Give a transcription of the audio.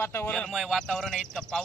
जलमय वातावरण आहे, इतकं पाऊस.